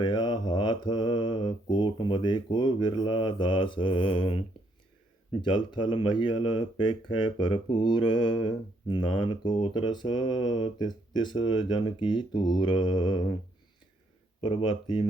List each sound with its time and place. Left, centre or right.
0.0 s mantra: centre
14.4 s mantra: centre